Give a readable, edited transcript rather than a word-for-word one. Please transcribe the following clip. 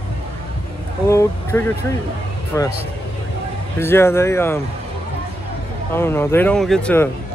A little trick-or-treat fest. Cause yeah, they, I don't know, they don't get to